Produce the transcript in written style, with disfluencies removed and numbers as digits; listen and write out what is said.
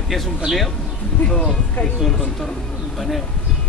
Es un paneo, todo el contorno, un paneo.